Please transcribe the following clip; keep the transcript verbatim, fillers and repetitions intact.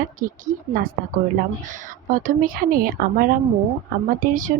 কী কী নাস্তা করলাম। প্রথম এখানে আমার আম্মু আমাদের জন্য।